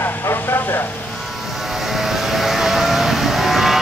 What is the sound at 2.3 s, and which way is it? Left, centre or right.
Vehicle, centre.